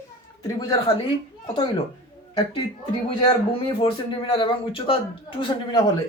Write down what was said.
ত্রিভুজের খালি কত হইল? একটি ত্রিভুজের ভূমি 4 সেন্টিমিটার এবং উচ্চতা 2 সেন্টিমিটার হলে।